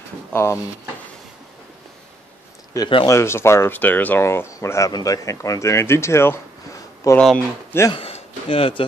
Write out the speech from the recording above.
Yeah, apparently there's a fire upstairs. I don't know what happened. I can't go into any detail. But yeah, it's